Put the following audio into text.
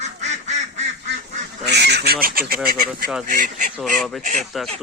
Так, бігуночки зразу розказують, що робиться. Так,